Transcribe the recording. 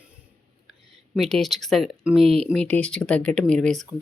మీ టేస్ట్కి తగ్గట్టు మీరు వేసుకుంటే.